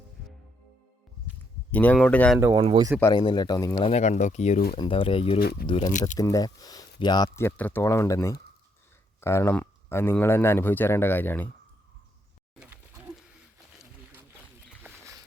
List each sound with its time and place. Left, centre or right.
1.7 s speech: centre
2.4 s speech: centre
3.0 s speech: centre
3.8 s speech: left
5.4 s speech: left
5.6 s speech: centre
5.9 s speech: left
6.1 s speech: centre
14.8 s a sound: centre